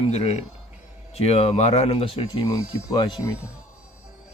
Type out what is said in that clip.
들을 주여 말하는 것을 주님은 기뻐하십니다.